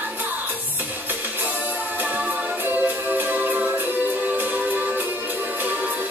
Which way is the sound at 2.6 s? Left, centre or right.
Right.